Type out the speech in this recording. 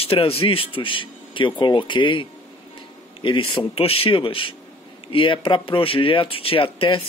Os transistores que eu coloquei, eles são Toshibas e é para projetos de até